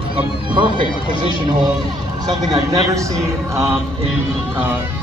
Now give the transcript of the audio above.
A perfect position hold, something I've never seen in